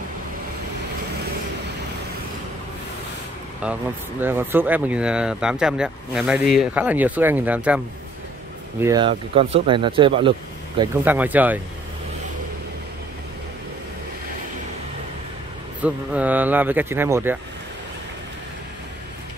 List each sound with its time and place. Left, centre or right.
3.6 s speech: centre
8.8 s speech: centre
10.8 s speech: centre
15.8 s speech: centre